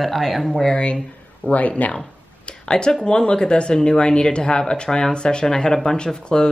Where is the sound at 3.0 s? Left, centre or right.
Centre.